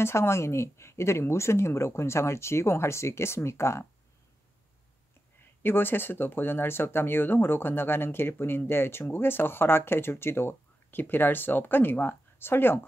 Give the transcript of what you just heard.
상황이니 이들이 무슨 힘으로 군상을 지공할 수 있겠습니까? 이곳에서도 보존할 수 없다면 요동으로 건너가는 길뿐인데 중국에서 허락해 줄지도 기필할 수 없거니와 설령